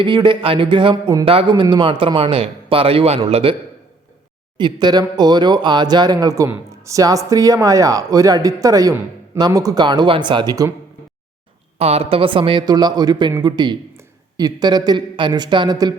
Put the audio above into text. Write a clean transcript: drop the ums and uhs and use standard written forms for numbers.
ദേവിയുടെ അനുഗ്രഹം ഉണ്ടാകുമെന്ന് മാത്രമാണ് പറയുവാനുള്ളത്. ഇത്തരം ഓരോ ആചാരങ്ങൾക്കും ശാസ്ത്രീയമായ ഒരടിത്തറയും നമുക്ക് കാണുവാൻ സാധിക്കും. ആർത്തവ സമയത്തുള്ള ഒരു പെൺകുട്ടി ഇത്തരത്തിൽ അനുഷ്ഠാനത്തിൽ.